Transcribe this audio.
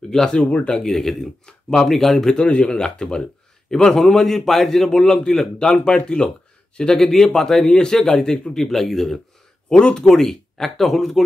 গ্লাসের উপরে টাঙিয়ে রেখে দিন, বা আপনি গাড়ির ভেতরে যেখানে রাখতে পারেন। এবার হনুমানজির পায়ের যেটা বললাম তিলক, ডান পায়ের তিলক, সেটাকে দিয়ে পাতায় নিয়ে এসে গাড়িতে একটু টিপ লাগিয়ে দেবেন। হলুদ কড়ি, একটা হলুদ কড়ি।